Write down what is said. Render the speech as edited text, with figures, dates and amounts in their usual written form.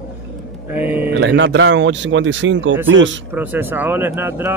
El Snapdragon 855 Plus. Procesador Snapdragon.